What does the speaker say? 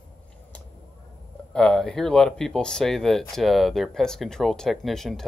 I hear a lot of people say that their pest control technician